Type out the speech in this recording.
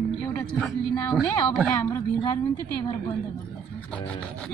एउटा चुरोट लिन आउने, अब यहाँ हाम्रो भिडभाड हुन्थ्यो, त्यही भएर बन्द भएको छ।